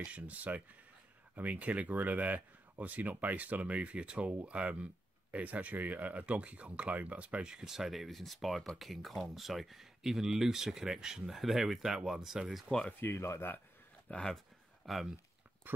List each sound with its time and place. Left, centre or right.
0.0 s speech: right
5.3 s speech: right
7.5 s speech: centre
13.0 s speech: left
14.1 s speech: left
14.9 s speech: centre
15.7 s speech: right